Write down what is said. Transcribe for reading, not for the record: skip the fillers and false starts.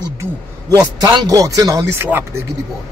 Do was thank God say na only slap they give the boy.